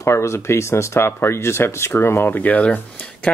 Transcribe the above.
Part was a piece and this top part. You just have to screw them all together. Kind